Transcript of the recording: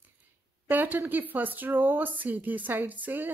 Pattern की first row सीधी side से।